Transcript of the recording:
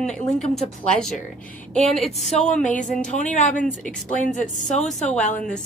Link them to pleasure. And it's so amazing. Tony Robbins explains it so, so well in this